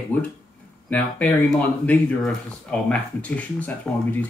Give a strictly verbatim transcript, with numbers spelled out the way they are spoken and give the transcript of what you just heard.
Now, bearing in mind that neither of us are mathematicians, that's why we did.